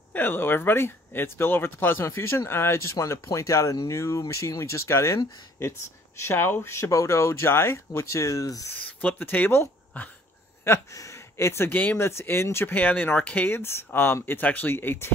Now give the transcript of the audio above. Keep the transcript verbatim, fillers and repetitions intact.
Hello everybody, it's Bill over at the Plasma Infusion. I just wanted to point out a new machine we just got in. It's Shao Shiboto Jai, which is Flip the Table. It's a game that's in Japan in arcades. Um, it's actually a